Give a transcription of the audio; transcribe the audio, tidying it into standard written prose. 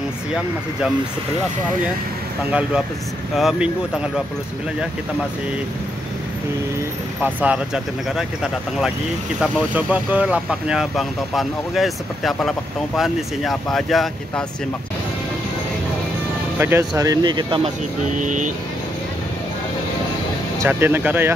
Siang masih jam 11 soalnya, tanggal 20, Minggu tanggal 29 ya, kita masih di Pasar Jatinegara. Kita datang lagi, kita mau coba ke lapaknya Bang Topan. Oke guys, seperti apa lapak Topan, isinya apa aja, kita simak. Oke guys, hari ini kita masih di Jatinegara ya.